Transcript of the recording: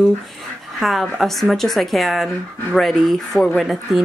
Have as much as I can ready for when Athena.